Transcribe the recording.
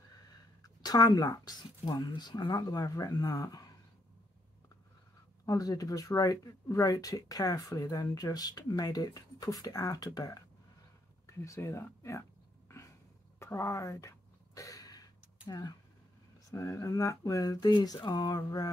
Time-lapse ones. I like the way I've written that. All I did was wrote it carefully, then just made it, puffed it out a bit. Can you see that? Yeah. Pride. Yeah. So, and that was, these are